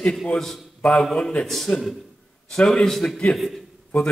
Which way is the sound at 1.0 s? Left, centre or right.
Centre.